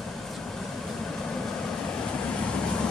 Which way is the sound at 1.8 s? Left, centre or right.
Left.